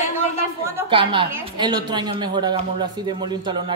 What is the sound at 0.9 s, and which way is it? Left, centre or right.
A woman's voice, centre.